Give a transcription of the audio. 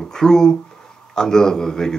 Crew, andere